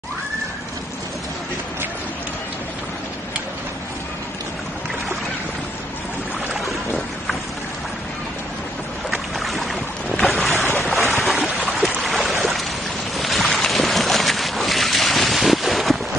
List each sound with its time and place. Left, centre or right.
9.1 s boat: centre
10.5 s boat: right
10.8 s boat: centre
11.4 s a sound: right
12.0 s a sound: centre
13.2 s boat: centre